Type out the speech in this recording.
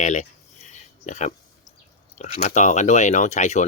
เลย นะครับ มาต่อกันด้วยน้องชายชน